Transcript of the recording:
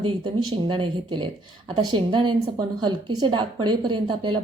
इथं मी शेंगदाणे घेतलेले आहेत. आता शेंगदाण्यांचं पण हलकेसे डाग पडेपर्यंत आपल्याला.